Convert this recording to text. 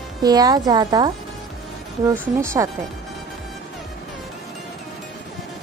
পেঁয়াজ, আদা, রসুনের সাথে।